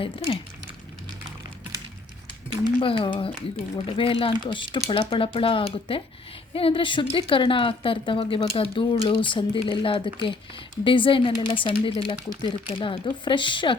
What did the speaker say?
ಇದ್ದರೆ ತುಂಬ ಇದು ಒಡವೆ ಎಲ್ಲ ಅಂತೂ ಅಷ್ಟು ಪಳ ಪಳ ಪಳ ಆಗುತ್ತೆ. ಏನಂದರೆ ಶುದ್ಧೀಕರಣ ಆಗ್ತಾ ಇರ್ತಾವಾಗ ಇವಾಗ ಧೂಳು ಸಂದಿಲೆಲ್ಲ ಅದಕ್ಕೆ ಡಿಸೈನಲ್ಲೆಲ್ಲ ಸಂದಿಲೆಲ್ಲ ಕೂತಿರುತ್ತಲ್ಲ, ಅದು ಫ್ರೆಶ್.